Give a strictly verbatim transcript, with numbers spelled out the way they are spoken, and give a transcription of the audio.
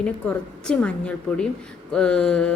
പിന്നെ കുറച്ച് മഞ്ഞൾപ്പൊടിയും.